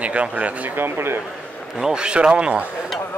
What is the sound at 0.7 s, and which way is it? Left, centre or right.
Speech, right.